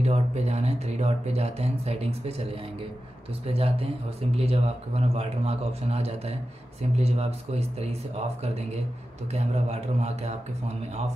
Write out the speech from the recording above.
Dot पे जाना है, 3 डॉट पे जाते हैं, सेटिंग्स पे चले जाएंगे। तो उस पर जाते हैं और सिंपली जब आपके फ़ोन में वाटरमार्क ऑप्शन आ जाता है, सिंपली जब आप इसको इस तरीके से ऑफ़ कर देंगे तो कैमरा वाटरमार्क है आपके फ़ोन में ऑफ।